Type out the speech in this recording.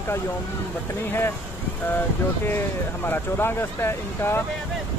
का योम वतनी है, जो कि हमारा 14 अगस्त है। इनका।